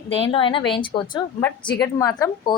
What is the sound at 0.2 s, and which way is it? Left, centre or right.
A woman's voice, left.